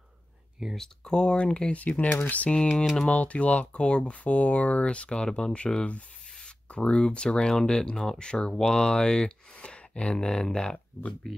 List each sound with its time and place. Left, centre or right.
0.7 s speech: centre
6.7 s speech: left